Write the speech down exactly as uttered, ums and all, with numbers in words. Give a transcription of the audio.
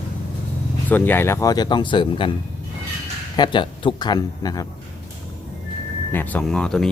ส่วนใหญ่แล้วเขาจะต้องเสริมกัน แทบจะทุกคันนะครับ แหนบสองงอตัวนี้